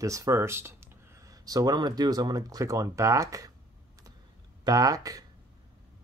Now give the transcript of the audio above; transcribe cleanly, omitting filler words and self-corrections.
This first. So what I'm going to do is I'm going to click on back, back,